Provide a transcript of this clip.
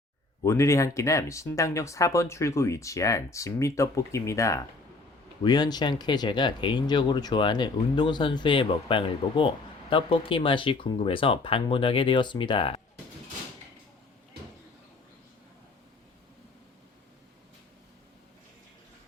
오늘의 한 끼남 신당역 4번 출구 위치한 진미떡볶이입니다. 우연치 않게 제가 개인적으로 좋아하는 운동선수의 먹방을 보고 떡볶이 맛이 궁금해서 방문하게 되었습니다.